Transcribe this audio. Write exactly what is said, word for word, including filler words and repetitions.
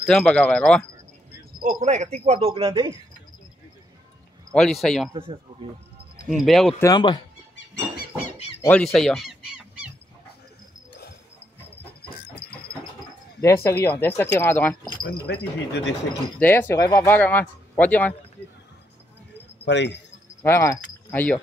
Tamba, galera, ó. Ô, colega, tem coador grande aí? Olha isso aí, ó. Um belo tamba. Olha isso aí, ó. Desce ali, ó. Desce daquele lado lá. Não tem jeito de eu descer aqui. Desce, leva a vara lá. Pode ir lá. Peraí. Vai lá. Aí, ó.